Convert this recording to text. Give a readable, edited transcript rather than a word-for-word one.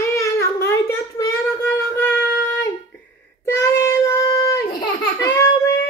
Lòng ơi, chết mẹ rồi con Long ơi. Chết em ơi. Help me.